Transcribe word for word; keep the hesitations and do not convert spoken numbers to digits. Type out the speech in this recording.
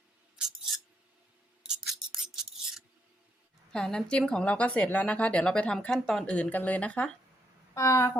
ค่ะน้ำจิ้มของเราก็เสร็จแล้วนะคะ เดี๋ยวเราไปทำขั้นตอนอื่นกันเลยนะคะ ปลา